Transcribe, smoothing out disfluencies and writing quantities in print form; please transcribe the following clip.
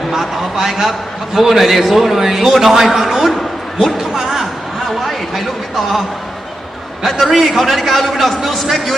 มาต่อไปครับ สู้หน่อยดิสู้หน่อย สู้หน่อยฝั่งนู้น มุดเข้ามามาไว้ถ่ายรูปพี่ต่อ แบตเตอรี่ของนาฬิกา Luminox Mil Spec อยู่